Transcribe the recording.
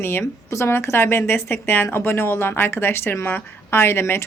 Bu zamana kadar beni destekleyen, abone olan arkadaşlarıma, aileme